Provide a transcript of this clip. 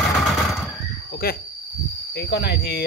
Ok, cái con này thì.